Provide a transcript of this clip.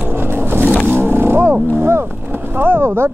Oh, oh, oh, that